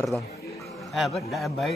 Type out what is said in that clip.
Apa? Ndak baik.